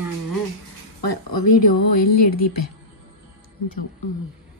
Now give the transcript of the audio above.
ನಾನು ವಿಡಿಯೋ ಎಲ್ಲಿ ಹಿಡ್ದೀಪೆ.